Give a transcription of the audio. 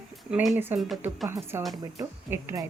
ಮೇಲೆ ಸ್ವಲ್ಪ ತುಪ್ಪ ಸವರ್ಬಿಟ್ಟು ಇಟ್ಟರೆ.